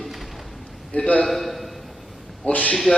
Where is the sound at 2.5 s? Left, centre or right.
Left.